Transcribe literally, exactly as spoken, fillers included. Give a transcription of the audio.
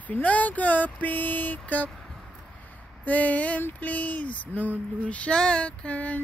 If you no go pick up, then please no do shakara.